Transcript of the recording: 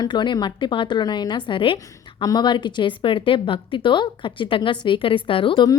దాంట్లోనే మట్టి పాత్రలోనైనా సరే అమ్మవారికి చేసి పెడితే భక్తితో ఖచ్చితంగా స్వీకరిస్తారు.